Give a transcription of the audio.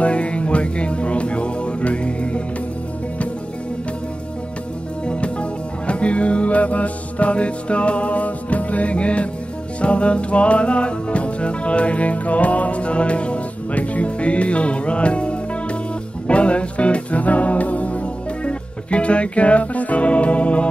Waking from your dream. Have you ever studied stars twinkling in the southern twilight, contemplating constellations makes you feel right? Well, it's good to know if you take care for stars.